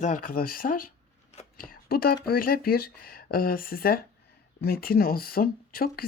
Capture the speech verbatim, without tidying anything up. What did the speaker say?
Arkadaşlar, bu da böyle bir e, size metin olsun. Çok güzel.